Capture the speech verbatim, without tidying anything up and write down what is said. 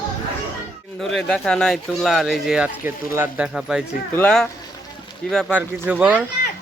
দিন ধরে দেখা নাই তুলার, এই যে আজকে তুলার দেখা পাইছি। তুলা, কি ব্যাপার, কিছু বল।